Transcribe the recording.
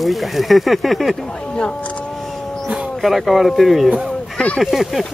いかへん。からかわれてるんや。